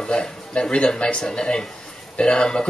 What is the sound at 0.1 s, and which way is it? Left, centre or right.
Speech, left.